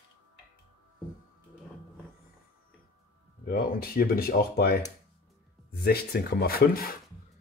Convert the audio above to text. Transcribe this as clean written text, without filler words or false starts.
Ja, und hier bin ich auch bei 16,5.